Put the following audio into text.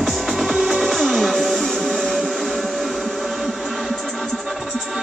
(no speech)